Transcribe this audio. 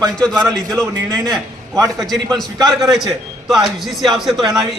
પંચો દ્વારા લીધેલો નિર્ણયને કોર્ટ કચેરી પણ સ્વીકાર કરે છે, તો આ યુસીસી આવશે તો એના.